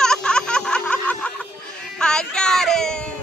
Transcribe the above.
I got it.